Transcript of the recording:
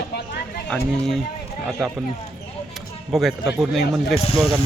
आणि आता आपण बघूयात, आता पूर्ण हे मंदिर एक्सप्लोअर करणार.